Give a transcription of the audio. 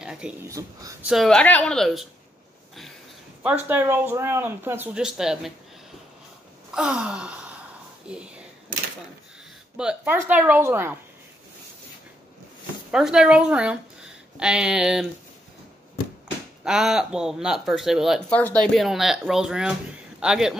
I can't use them. So I got one of those. First day rolls around and the pencil just stabbed me. Ah, yeah, that's fun. But first day rolls around. First day rolls around, and well, not first day, but like the first day being on that rolls around, I get